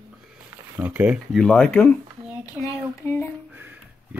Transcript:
Okay, you like them? Yeah, can I open them?